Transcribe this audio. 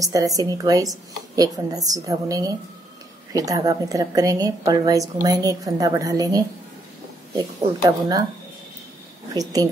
इस तरह से नीट वाइज एक फंदा सीधा बुनेंगे, फिर धागा अपनी तरफ करेंगे, पर्ल वाइज घुमाएंगे, एक फंदा बढ़ा लेंगे, एक उल्टा बुना, फिर 3।